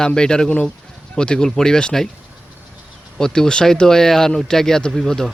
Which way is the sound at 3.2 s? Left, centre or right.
Centre.